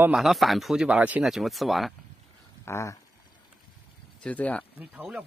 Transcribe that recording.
马上反扑就把它青菜全部吃完了，啊，就是这样。你投了。